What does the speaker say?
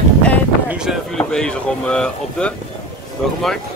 En nu zijn we jullie bezig om op de welke markt?